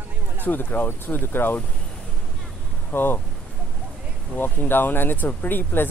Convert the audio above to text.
Through the crowd, through the crowd. Oh, walking down, and it's a pretty pleasant.